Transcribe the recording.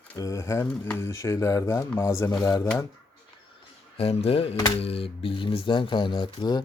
Hem şeylerden, malzemelerden hem de bilgimizden kaynaklı.